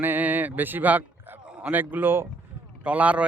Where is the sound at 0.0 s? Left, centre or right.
Right.